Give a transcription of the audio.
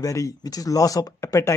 Which is loss of appetite.